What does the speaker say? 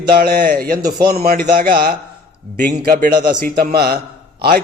ಇದ್ದಾಳೆ ಎಂದು ಫೋನ್ ಮಾಡಿದಾಗ ಬಿಂಕ ಬಿಡದ ಸೀತಮ್ಮ. ಆಯ್ತು.